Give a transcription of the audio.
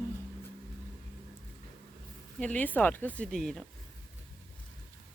เฮ็ดรีสอร์ทคือสิดีเนาะ